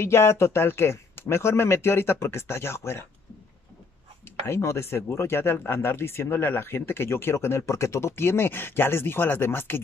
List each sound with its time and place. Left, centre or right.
0.0 s speech: left
4.5 s speech: left